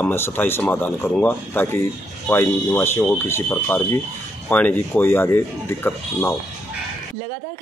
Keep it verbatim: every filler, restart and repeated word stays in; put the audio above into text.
मैं स्थायी समाधान करूंगा ताकि पाई निवासियों को किसी प्रकार की पानी की कोई आगे दिक्कत ना हो। लगातार।